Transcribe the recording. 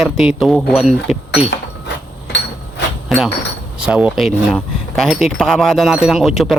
30 to 150. Ano, sa walk-in, no? Kahit ipakamada natin ng 8 per